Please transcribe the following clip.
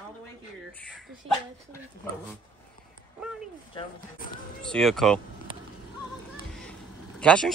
All the way here. Does he actually? See ya, Cole. Cashin.